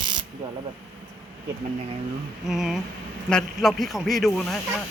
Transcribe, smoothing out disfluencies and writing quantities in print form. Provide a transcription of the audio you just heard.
หยอดแล้วแบบเกล็ดมันยังไงไม่รู้ อืม ไหนลองพลิกของพี่ดูนะฮะ